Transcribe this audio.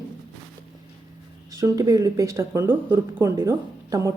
ಶುಂಠಿ ಬೆಳ್ಳುಳ್ಳಿ ಪೇಸ್ಟ್ ಹಾಕ್ಕೊಂಡು ರುಬ್ಕೊಂಡಿರೋ ಟೊಮೊಟೊ.